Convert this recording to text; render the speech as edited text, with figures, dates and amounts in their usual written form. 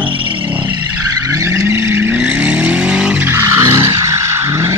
(no speech)